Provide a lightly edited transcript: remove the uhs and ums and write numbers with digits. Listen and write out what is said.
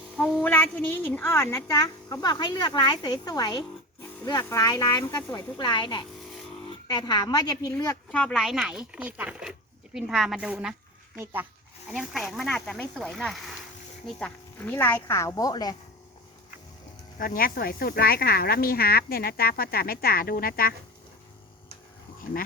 ภูราชินีหินอ่อนนะจ๊ะเขาบอกให้เลือกลายสวยๆ เลือกลายลายมันก็สวยทุกลายแหละ แต่ถามว่าเจพินเลือกชอบลายไหน นี่จ้ะเจพินพามาดูนะ นี่จ้ะ อันนี้แสงมันอาจจะไม่สวยหน่อย นี่จ้ะอันนี้ลายขาวโบ๊ะเลย ตอนนี้สวยสุดลายขาวแล้วมีฮาร์ปเนี่ยนะจ๊ะพ่อจ๋าแม่จ๋าดูนะจ๊ะ เห็นไหม